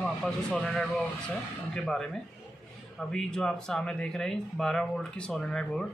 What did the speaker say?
हमारे पास जो solenoid valves हैं उनके बारे में। अभी जो आप सामने देख रहे हैं 12 वोल्ट की सोलेनॉइड वाल्व।